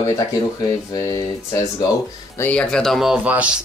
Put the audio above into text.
Robię takie ruchy w CSGO. No i jak wiadomo, wasz